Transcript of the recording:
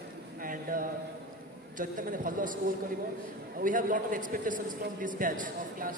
And ଯଦି ତୁମେ ଭଲ score କରିବ, we have lot of expectations from this batch of class.